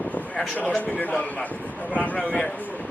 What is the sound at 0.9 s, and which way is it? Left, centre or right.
Speech, left.